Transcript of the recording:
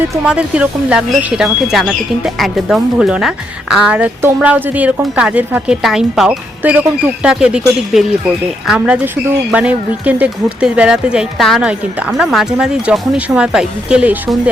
তোমাদের কীরকম লাগলো সেটা আমাকে জানাতে কিন্তু একদম ভুলো না। আর তোমরাও যদি এরকম কাজের ফাঁকে টাইম পাও তো এরকম টুকটাক এদিক ওদিক বেরিয়ে পড়বে। আমরা যে শুধু মানে উইকেন্ডে ঘুরতে বেড়াতে যাই তা নয়, কিন্তু আমরা মাঝে মাঝে যখনই সময় পাই বিকেলে সন্ধে।